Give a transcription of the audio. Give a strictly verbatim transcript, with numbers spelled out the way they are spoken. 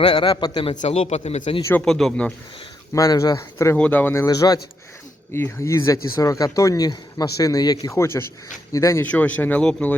Репатиметься, лопатиметься, нічого подобного. У мене вже три роки вони лежать і їздять і сорокатонні машини, які хочеш, ніде нічого ще не лопнуло.